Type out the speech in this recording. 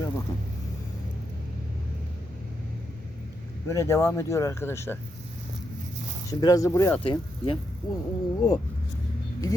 Bakın. Böyle devam ediyor arkadaşlar. Şimdi biraz da buraya atayım. Yem. Oo.